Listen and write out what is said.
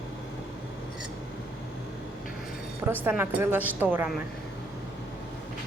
Просто накрила шторами.